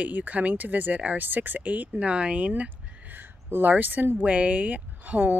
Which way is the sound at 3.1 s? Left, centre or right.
Right.